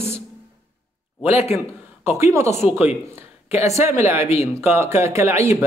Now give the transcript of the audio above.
ولكن كقيمه تسويقية، كاسامي لاعبين، كلعيبه.